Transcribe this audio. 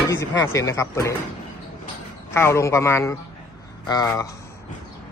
25 เซนนะครับ ตัวนี้ ข้าวลงประมาณ